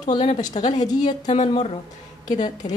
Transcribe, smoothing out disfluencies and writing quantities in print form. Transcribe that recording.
اللي أنا بشتغلها ديت 8 مرات كده.